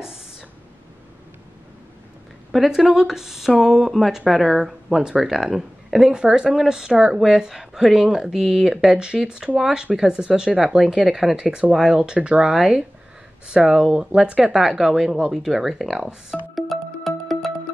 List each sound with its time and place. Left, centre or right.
2.5 s speech: centre
6.1 s speech: centre
11.3 s speech: centre
15.3 s speech: centre
16.5 s music: centre